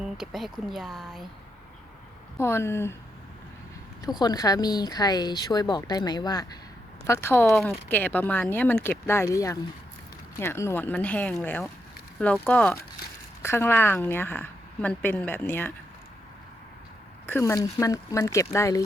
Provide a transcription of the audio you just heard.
เก็บไปให้คุณยาย ทุกคนคะมีใครช่วยบอกได้ไหมว่า ฟักทองแก่ประมาณเนี้ยมันเก็บได้หรือยัง เนี่ยหนวดมันแห้งแล้ว แล้วก็ข้างล่างเนี่ยค่ะ มันเป็นแบบเนี้ย คือมันเก็บได้หรือ